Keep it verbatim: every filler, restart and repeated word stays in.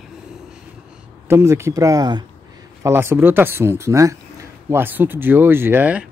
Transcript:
Estamos aqui para falar sobre outro assunto, né? O assunto de hoje é...